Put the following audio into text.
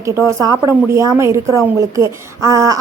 சாப்பிட முடியாமல் இருக்கிறவங்களுக்கு.